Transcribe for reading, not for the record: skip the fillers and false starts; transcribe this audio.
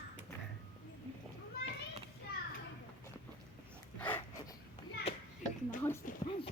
No, chodź tu.